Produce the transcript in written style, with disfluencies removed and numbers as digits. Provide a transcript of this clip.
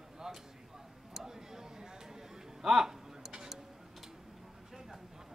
Ah!